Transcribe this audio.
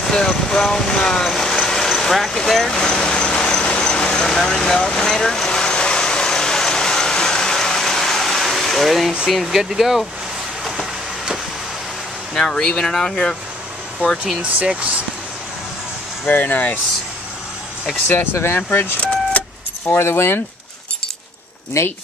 Little chrome bracket there for mounting the alternator. Everything seems good to go. Now we're evening out here of 14.6. Very nice. Excessive amperage for the win. Nate.